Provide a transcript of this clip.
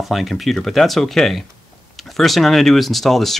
Offline computer, but that's okay. The first thing I'm going to do is install the